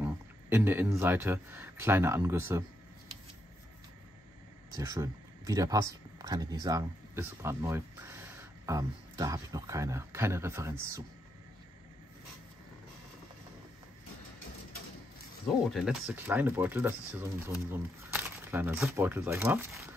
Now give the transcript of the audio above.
In der Innenseite kleine Angüsse. Sehr schön. Wie der passt, kann ich nicht sagen. Ist brandneu. Da habe ich noch keine Referenz zu. So, der letzte kleine Beutel. Das ist hier so ein kleiner Zip-Beutel, sag ich mal.